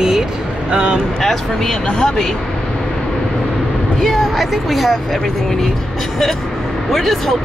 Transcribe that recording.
As for me and the hubby, yeah, I think we have everything we need. We're just hoping.